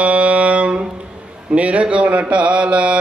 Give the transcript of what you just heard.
निर्गुण ढाल।